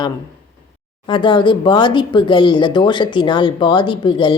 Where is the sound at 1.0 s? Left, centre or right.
Left.